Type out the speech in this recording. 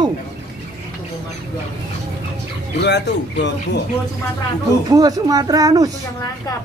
Batu, bobo. Bubo Sumatranus. Bubo Sumatranus. Itu yang langka.